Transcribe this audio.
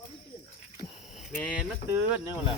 แม่น มันตื้นนี่แหละ